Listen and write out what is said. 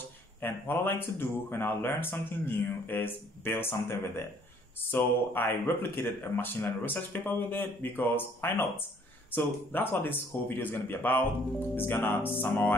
And what I like to do when I learn something new is build something with it. So I replicated a machine learning research paper with it because why not? So that's what this whole video is going to be about. It's gonna summarize.